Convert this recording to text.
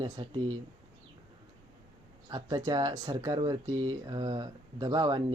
साठी आत्ताच्या सरकारवरती दबाव आणणे.